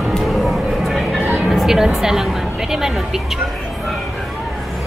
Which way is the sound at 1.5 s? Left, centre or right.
Centre.